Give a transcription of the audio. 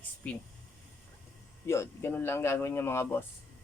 Pin. Yun, ganun lang gagawin niya, mga boss.